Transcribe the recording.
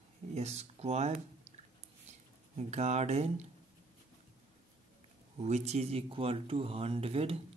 Square garden which is equal to 100।